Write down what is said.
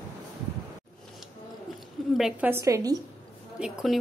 Breakfast ready, এক্ষুনি।